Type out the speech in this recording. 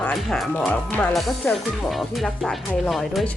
าลหาหมอมาแล้วก็เจอคุณหมอที่รักษาไทรอยด์ด้วย